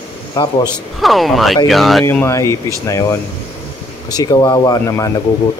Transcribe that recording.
Tapos, Oh my God. papakainin nyo yung mga ipis na yon. Kasi kawawa naman, nagugutom.